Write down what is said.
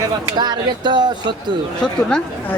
Target তো 70। 70 না?